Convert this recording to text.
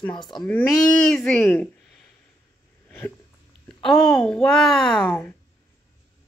Smells amazing. Oh, wow.